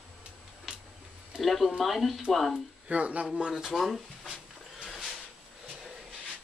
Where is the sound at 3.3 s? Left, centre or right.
Centre.